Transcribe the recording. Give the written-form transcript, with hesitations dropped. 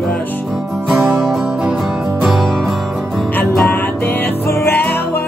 Rushes. I lie there for hours.